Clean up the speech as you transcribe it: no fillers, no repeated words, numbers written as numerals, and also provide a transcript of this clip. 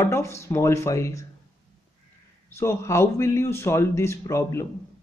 Lot of small files. So how will you solve this problem?